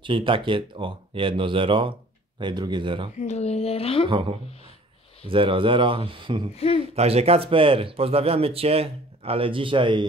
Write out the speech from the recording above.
Czyli takie, o, jedno 0, tutaj drugie 0. Drugie 0. 0, 0. Także Kacper, pozdrawiamy cię, ale dzisiaj.